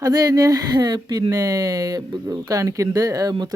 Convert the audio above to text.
അത് കഴിഞ്ഞ് പിന്നെ കാണിക്കുന്നത്.